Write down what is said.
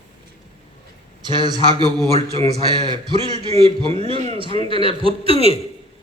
제4교구 월정사의 불일중이 법륜상전의 법등이.